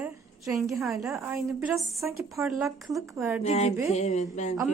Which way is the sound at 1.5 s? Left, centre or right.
Centre.